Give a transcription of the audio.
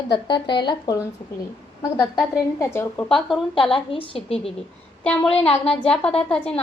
दत्तात्रयाला कळून चुकली. मग दत्तात्रयाने त्याच्यावर कृपा करून त्याला ही सिद्धी दिली. त्यामुळे नागनाथ ज्या पदार्थाचे नाव